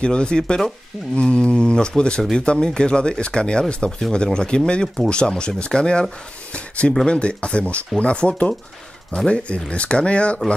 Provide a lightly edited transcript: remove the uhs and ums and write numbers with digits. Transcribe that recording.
Quiero decir, pero nos puede servir también, que es la de escanear, esta opción que tenemos aquí en medio. Pulsamos en escanear, simplemente hacemos una foto, ¿vale? Él escanea,